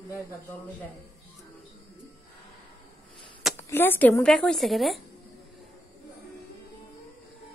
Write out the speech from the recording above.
লেজটা এমন ব্যাক হয়েছে রে।